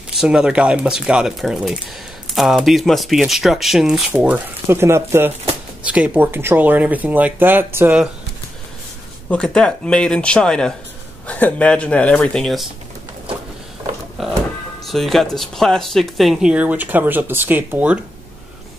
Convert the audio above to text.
Some other guy must have got it, apparently. These must be instructions for hooking up the skateboard controller and everything like that. Look at that, made in China. Imagine that, everything is. So you got this plastic thing here which covers up the skateboard.